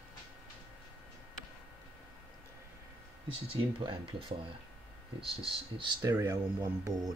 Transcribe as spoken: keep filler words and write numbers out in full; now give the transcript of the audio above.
This is the input amplifier. It's just, it's stereo on one board.